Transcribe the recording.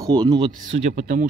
Ну вот, судя по тому,